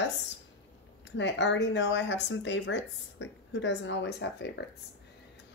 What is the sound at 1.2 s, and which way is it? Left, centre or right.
Speech, left.